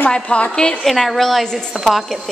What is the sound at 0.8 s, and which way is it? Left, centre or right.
A woman's voice, centre.